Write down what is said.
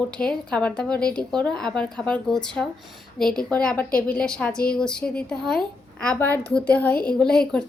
উঠে খাবার দাবার রেডি করো, আবার খাবার গোছাও, রেডি করে আবার টেবিলে সাজিয়ে গুছিয়ে দিতে হয়, আবার ধুতে হয়, এগুলোই করতে।